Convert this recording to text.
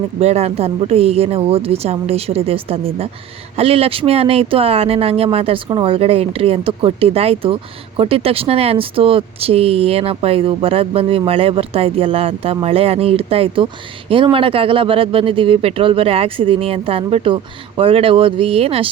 ಬೇಡ ಅಂತ ಅಂದ್ಬಿಟ್ಟು ಹೀಗೇನೆ ಹೋದ್ವಿ ಚಾಮುಂಡೇಶ್ವರಿ ದೇವಸ್ಥಾನದಿಂದ. ಅಲ್ಲಿ ಲಕ್ಷ್ಮಿ ಆನೆ ಇತ್ತು. ಆ ಆನೆನ ಹಂಗೆ ಮಾತಾಡ್ಸ್ಕೊಂಡು ಒಳಗಡೆ ಎಂಟ್ರಿ ಅಂತೂ ಕೊಟ್ಟಿದ್ದಾಯಿತು. ಕೊಟ್ಟಿದ ತಕ್ಷಣವೇ ಅನಿಸ್ತು, ಛೀ ಏನಪ್ಪ ಇದು, ಬರೋದು ಬಂದ್ವಿ ಮಳೆ ಬರ್ತಾ ಇದೆಯಲ್ಲ ಅಂತ. ಮಳೆ ಹನಿ ಇಡ್ತಾಯಿತ್ತು. ಏನು ಮಾಡೋಕ್ಕಾಗಲ್ಲ, ಬರೋದು ಬಂದಿದ್ದೀವಿ, ಪೆಟ್ರೋಲ್ ಬೇರೆ ಹಾಕ್ಸಿದ್ದೀನಿ ಅಂತ ಅಂದ್ಬಿಟ್ಟು ಒಳಗಡೆ ಹೋದ್ವಿ. ಏನು.